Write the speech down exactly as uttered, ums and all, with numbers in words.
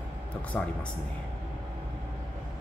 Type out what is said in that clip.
たくさんありますね。